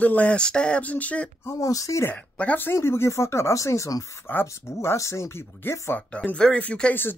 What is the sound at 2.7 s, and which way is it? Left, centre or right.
Speech, left.